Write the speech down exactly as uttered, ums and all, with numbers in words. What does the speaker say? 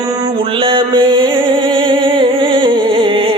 உள்ளமே.